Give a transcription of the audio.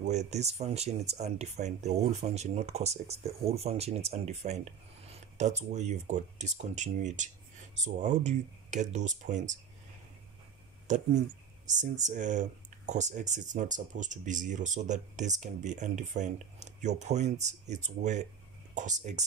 Where this function is undefined, the whole function, not cosx, the whole function is undefined. That's where you've got discontinuity. So how do you get those points? That means since cos x is not supposed to be 0, so that this can be undefined, your points, it's where cos x